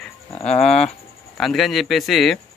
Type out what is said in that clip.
అందుకని చెప్పేసి.